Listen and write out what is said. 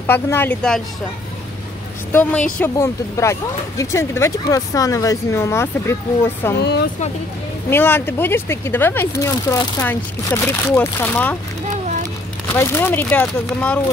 Погнали дальше. Что мы еще будем тут брать? Девчонки, давайте круассаны возьмем, а, с абрикосом. Ну, смотрите. Милан, ты будешь такие? Давай возьмем круассанчики с абрикосом, а? Давай. Возьмем, ребята, замороженные.